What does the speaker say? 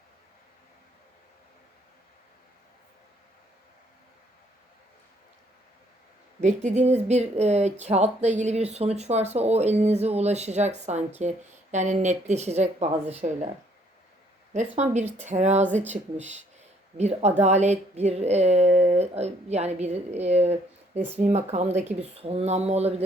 Beklediğiniz bir kağıtla ilgili bir sonuç varsa o elinize ulaşacak sanki. Yani netleşecek bazı şeyler. Resmen bir terazi çıkmış. Bir adalet, bir yani bir resmi makamdaki bir sonlanma olabilir.